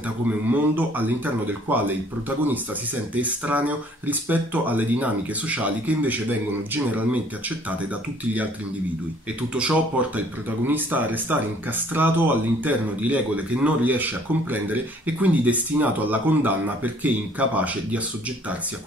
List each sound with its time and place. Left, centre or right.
0.5 s speech: centre
9.5 s speech: centre